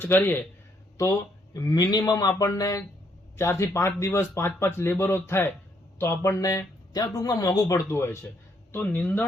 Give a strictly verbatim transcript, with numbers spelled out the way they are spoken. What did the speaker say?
કરીએ તો મિનિમમ આપણને ચારથી પાંચ દિવસ પાંચ પાંચ લેબરો થાય તો આપણને ત્યાં ટૂંકમાં મોંઘું પડતું હોય છે. તો નીંદણ.